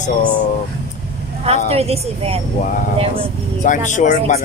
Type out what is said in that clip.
So, After this event, there will be So I'm sure.